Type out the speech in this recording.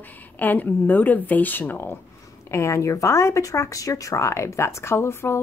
and motivational. And your vibe attracts your tribe. That's colorful.